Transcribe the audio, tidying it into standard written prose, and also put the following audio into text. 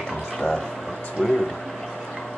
And stuff. It's weird.